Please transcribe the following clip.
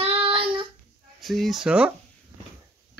चिसो।